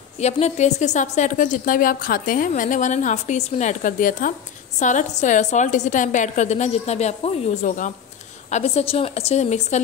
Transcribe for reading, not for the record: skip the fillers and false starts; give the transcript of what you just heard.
ये अपने टेस्ट के हिसाब से ऐड कर, जितना भी आप खाते हैं। मैंने 1.5 टीस्पून ऐड कर दिया था। सारा सॉल्ट इसी टाइम पे ऐड कर देना जितना भी आपको यूज़ होगा। अब इसे अच्छे से मिक्स कर।